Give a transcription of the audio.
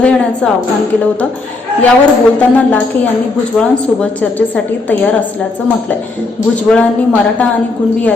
येण्याचं आवाहन केलं होतं. यावर बोलताना लाखे यांनी भुजबळांसोबत चर्चेसाठी तयार असल्याचं म्हटलंय. भुजबळांनी मराठा आणि कुणबी.